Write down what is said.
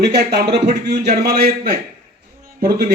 काय ताम्रफट घेऊन जन्माला येत नाही, परंतु.